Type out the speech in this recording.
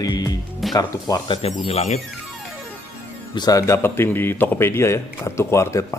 Kartu kuartetnya Bumi Langit bisa dapetin di Tokopedia ya, kartu kuartet.